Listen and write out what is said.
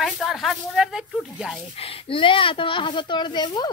नहीं तो हाथ मुड़े दे टूट जाए। ले आ, तुम्हारा हाथ तोड़ देबू।